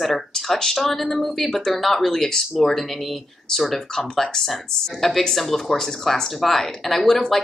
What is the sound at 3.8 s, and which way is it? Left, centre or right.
Speech, left.